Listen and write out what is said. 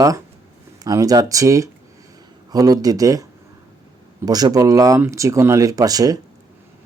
আমি যাচ্ছি হলুদ দিতে, বসে পড়লাম চিকন আলীর পাশে।